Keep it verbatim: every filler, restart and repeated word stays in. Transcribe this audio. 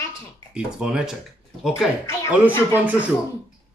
I dzwoneczek. Okej, Olusiu, Ponczusiu.